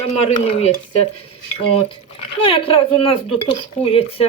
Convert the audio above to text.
Маринується. От. Ну, якраз у нас дотушкується.